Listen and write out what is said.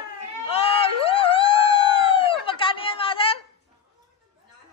Oh, woo! Magkano yan, mother?